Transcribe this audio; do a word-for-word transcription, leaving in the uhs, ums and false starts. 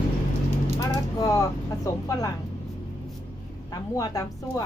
มะละกอผสมฝรั่ง ตำมั่วตำซั่ว